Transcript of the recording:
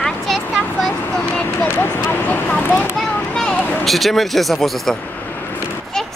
Acesta a fost un Mercedes, acesta BMW-ul meu. Și ce Mercedes a fost ăsta?